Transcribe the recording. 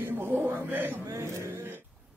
אמרו אמן.